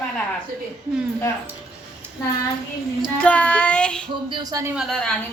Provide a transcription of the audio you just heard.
काय? खूप दिवसांनी मला राणी.